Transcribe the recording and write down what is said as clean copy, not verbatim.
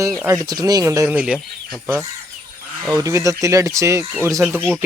അടിച്ചിട്ട് നീങ്ങണ്ടായിരുന്നില്ല. അപ്പോൾ ഒരു വിധത്തിൽ അടിച്ച് ഒരു സ്ഥലത്ത് കൂട്ടി.